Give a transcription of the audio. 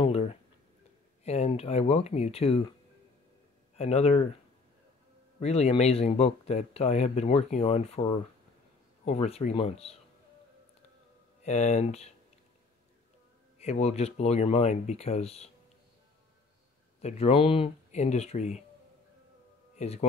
Houlder, and I welcome you to another really amazing book that I have been working on for over 3 months. And it will just blow your mind because the drone industry is